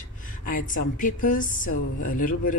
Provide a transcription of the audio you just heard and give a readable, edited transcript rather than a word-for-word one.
I had some peppers, so a little bit